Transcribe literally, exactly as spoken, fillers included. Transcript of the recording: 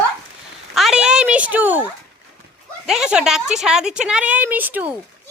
আরে এই মিষ্টু, দেখেছো ডাকছি সাড়া দিচ্ছে না। আরে এই মিষ্টু।